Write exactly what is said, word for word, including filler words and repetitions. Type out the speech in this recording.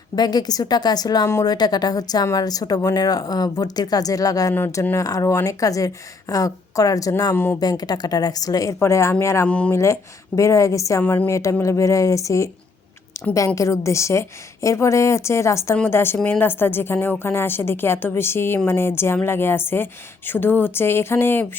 ব্যাংকে কিছু টাকা ছিল আম্মুর, ওই টাকাটা হচ্ছে আমার ছোটো বোনের ভর্তির কাজে লাগানোর জন্য, আরও অনেক কাজে করার জন্য আম্মু ব্যাংকে টাকাটা রাখছিল। এরপরে আমি আর আম্মু মিলে বের হয়ে গেছি, আমার মেয়েটা মিলে বের হয়ে গেছি ব্যাংকের উদ্দেশ্যে। এরপরে হচ্ছে রাস্তার মধ্যে আসে, মেন রাস্তা যেখানে, ওখানে আসে দেখি এত বেশি মানে জ্যাম লাগে আছে। শুধু হচ্ছে এখানে।